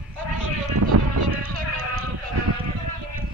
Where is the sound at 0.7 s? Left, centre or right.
Right.